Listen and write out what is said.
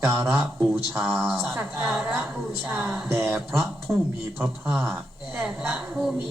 การะบูชา สักการะบูชา แด่พระผู้มีพระภาค แด่พระผู้มี